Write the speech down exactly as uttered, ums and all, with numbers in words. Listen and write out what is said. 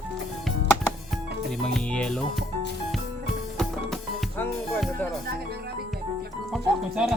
Limang yellow. Ang kuwan sa Sara. Pagko, kutsara.